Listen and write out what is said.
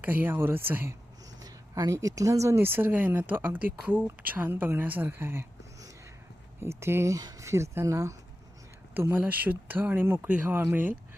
काही औरच आहे. आणि इथला जो निसर्ग आहे ना, तो अगदी खूप छान बघण्यासारखा आहे. इथे फिरताना तुम्हाला शुद्ध आणि मोकळी हवा मिळेल.